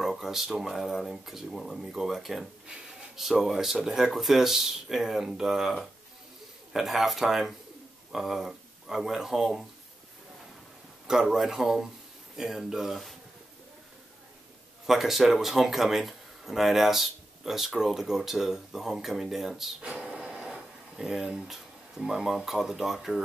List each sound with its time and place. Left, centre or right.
0.0 s speech: centre
2.7 s a sound: centre
3.3 s speech: centre
11.1 s speech: centre
14.9 s speech: centre